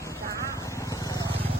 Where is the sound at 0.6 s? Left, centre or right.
Centre.